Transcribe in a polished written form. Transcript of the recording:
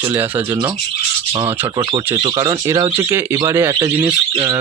চলে আসার জন্য ছটফট করছে। তো কারণ এরা হচ্ছে কি এবারে একটা জিনিস।